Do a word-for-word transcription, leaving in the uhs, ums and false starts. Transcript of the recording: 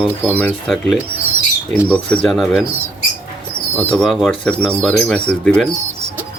Comments থাকলে ইনবক্সে জানাবেন অথবা হোয়াটসঅ্যাপ নাম্বারে মেসেজ দিবেন।